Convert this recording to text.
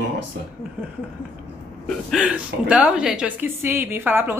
Nossa. Então, gente, eu esqueci, vim falar pra